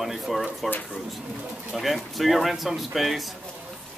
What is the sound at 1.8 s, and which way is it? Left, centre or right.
Speech, centre.